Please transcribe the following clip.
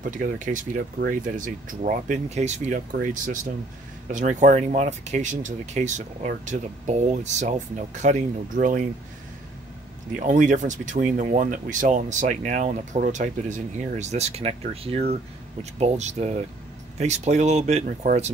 Put together a Casefeed upgrade that is a drop-in case feed upgrade system. Doesn't require any modification to the case or to the bowl itself. No cutting, no drilling. The only difference between the one that we sell on the site now and the prototype that is in here is this connector here, which bulged the faceplate a little bit and required some